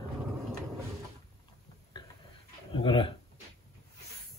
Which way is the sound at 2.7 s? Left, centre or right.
Centre.